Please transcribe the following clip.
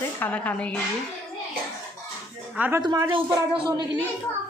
खाना खाने के लिए। आरफा तुम आ जाओ, ऊपर आ जाओ सोने के लिए।